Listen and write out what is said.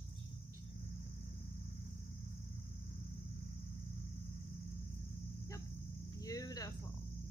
Yep, beautiful.